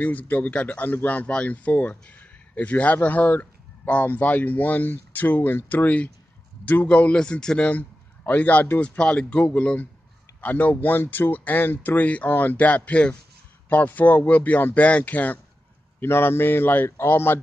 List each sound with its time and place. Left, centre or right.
0.0 s a man's voice: left